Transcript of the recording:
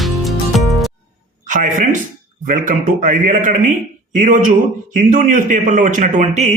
Hi friends, welcome to IVL academy. ఈరోజు Hindu news పేపర్లో వచ్చినటువంటి